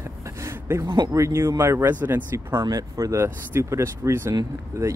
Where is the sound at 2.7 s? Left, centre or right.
Right.